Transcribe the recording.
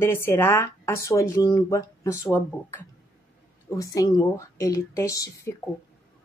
Apodrecerá a sua língua na sua boca. O Senhor, ele testificou.